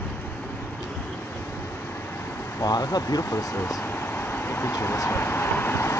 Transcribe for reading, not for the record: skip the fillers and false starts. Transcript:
Wow, look how beautiful this is. Take a picture of this one.